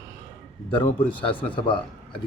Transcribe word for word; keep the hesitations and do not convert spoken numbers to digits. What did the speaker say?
ధర్మపురి శాసనసభ.